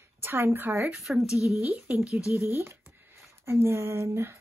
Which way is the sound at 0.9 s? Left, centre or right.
Centre.